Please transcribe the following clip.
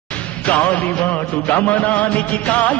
గాలివాటు గమనానికి కాలి.